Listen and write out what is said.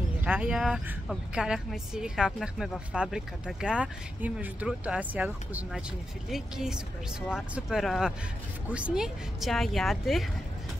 И Рая, обикаляхме си, хапнахме във фабрика Дъга и между другото аз ядох козуначени филийки, супер, супер вкусни. Тя яде.